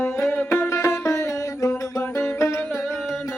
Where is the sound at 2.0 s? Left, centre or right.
Left.